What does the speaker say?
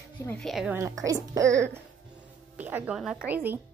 See, my feet are going like crazy. Feet are going like crazy.